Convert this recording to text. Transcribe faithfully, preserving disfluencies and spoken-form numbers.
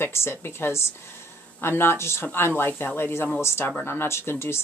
Fix it, because I'm not just, I'm like that, ladies. I'm a little stubborn. I'm not just gonna do